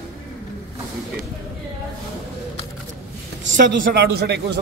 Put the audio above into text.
67, 68, 69.